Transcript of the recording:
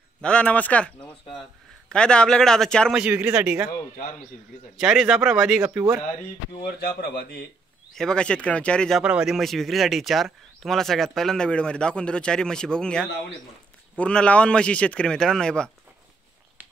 दादा नमस्कार. नमस्कार. काय दा, आपल्याकडे आता चार म्हशी विक्रीसाठी का? हो, चार म्हशी विक्रीसाठी. चारी जाफराबादी का प्युअर? चारी प्युअर जाफराबादी. हे बघा शेतकरी, चारी जाफराबादी म्हशी विक्रीसाठी चार. तुम्हाला सगळ्यात पहिल्यांदा व्हिडिओमध्ये दाखवून देतो, चारी म्हशी बघून घ्या. लावून आहेत मग. पूर्ण लावण म्हशी शेतकरी मित्रांनो, हे पहा.